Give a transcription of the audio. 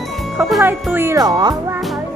เขาก็ไล่ตุยเหรอ เพราะว่าเขา